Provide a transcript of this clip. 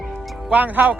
กว้างเท่า